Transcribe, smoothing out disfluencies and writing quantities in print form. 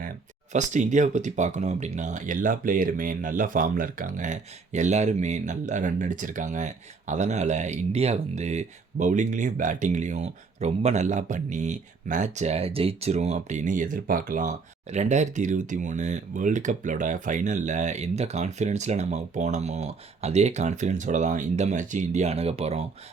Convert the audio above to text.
First இந்தியாவை பற்றி பார்க்கணும் அப்படின்னா எல்லா பிளேயருமே நல்லா ஃபார்மில் இருக்காங்க. எல்லாருமே நல்லா ரன் அடிச்சிருக்காங்க. அதனால் இந்தியா வந்து பவுலிங்லேயும் பேட்டிங்லேயும் ரொம்ப நல்லா பண்ணி மேட்சை ஜெயிச்சிரும் அப்படின்னு எதிர்பார்க்கலாம். 2023 வேர்ல்டு கப்போட ஃபைனலில் எந்த கான்ஃபிடென்ஸில் நம்ம போனோமோ அதே கான்ஃபிடென்ஸோட தான் இந்த மேட்சும் இந்தியா அணுக போகிறோம்.